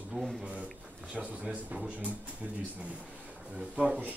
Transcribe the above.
Судом під час визнання правочин недійсними. Також.